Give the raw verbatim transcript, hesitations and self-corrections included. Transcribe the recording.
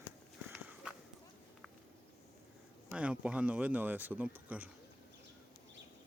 А його погано видно, але я все одно покажу.